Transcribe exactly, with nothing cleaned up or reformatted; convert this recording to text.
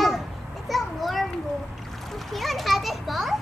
It's a warm ball. You want to have this ball?